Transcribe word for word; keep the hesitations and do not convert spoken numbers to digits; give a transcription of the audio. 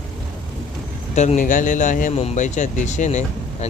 तर निघालेलो आहे मुंबईच्या दिशेने. आणि.